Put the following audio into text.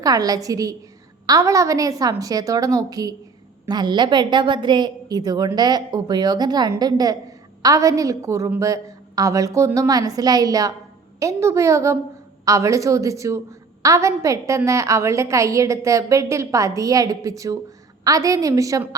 കള്ളച്ചിരി. അവൾ അവനെ സംശയത്തോടെ നോക്കി. നല്ല ബെഡാ ഭദ്രേ, ഇതുകൊണ്ട് ഉപയോഗം രണ്ടുണ്ട്. അവനിൽ കുറുമ്പ്. അവൾക്കൊന്നും മനസ്സിലായില്ല. എന്തുപയോഗം? അവൾ ചോദിച്ചു. അവൻ പെട്ടെന്ന് അവളുടെ കൈയെടുത്ത് ബെഡിൽ പതിയെ അടുപ്പിച്ചു. അതേ നിമിഷം.